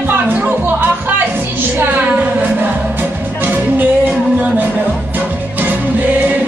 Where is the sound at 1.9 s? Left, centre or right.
Right.